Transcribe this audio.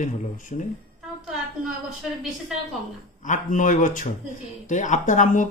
হলো শুনি? তাও তো 8-9 বছরের বেশি ছাড়া কম না। 8-9 বছর। জি। তো আপনার আম্মু।